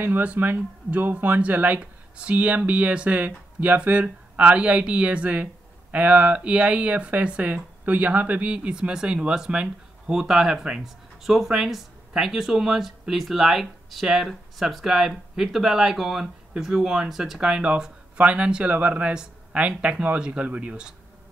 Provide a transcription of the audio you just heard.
Investment जो funds है like CMBS है या फिर REITs है, AIFS है, तो यहाँ पे भी इसमें से इन्वेस्टमेंट होता है friends. So friends, thank you so much. Please like, share, subscribe, hit the bell icon if you want such kind of financial awareness and technological videos.